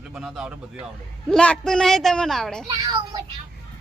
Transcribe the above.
બનાવતા આવડે, બધું આવડે. લાગતું નહીં તમને આવડે.